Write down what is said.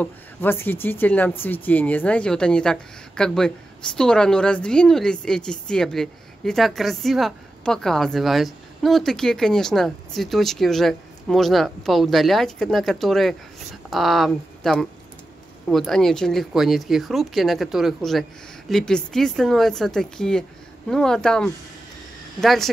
Восхитительном цветении. Знаете, вот они так как бы в сторону раздвинулись, эти стебли, и так красиво показывают. Ну, вот такие, конечно, цветочки уже можно поудалять, на которые там, вот они очень легко, они такие хрупкие, на которых уже лепестки становятся такие. Ну, а там дальше.